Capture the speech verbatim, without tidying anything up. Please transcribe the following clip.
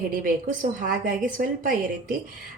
ಹಿಡಿಬೇಕು. ಸೊ ಹಾಗಾಗಿ ಸ್ವಲ್ಪ ಈ ರೀತಿ.